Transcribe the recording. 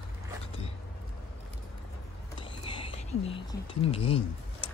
Cadê? Tem ninguém. Tem ninguém aqui. Tem ninguém.